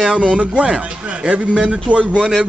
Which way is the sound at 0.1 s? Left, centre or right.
Centre.